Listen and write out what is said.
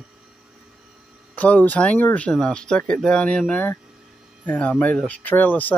clothes hangers, and I stuck it down in there, and I made a trellis